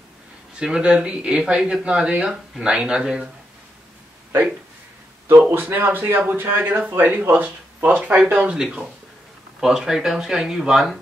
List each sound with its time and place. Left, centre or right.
0.6 s speech: centre
5.5 s speech: right
9.6 s speech: centre